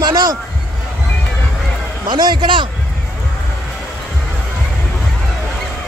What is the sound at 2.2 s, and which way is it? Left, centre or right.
Speech, right.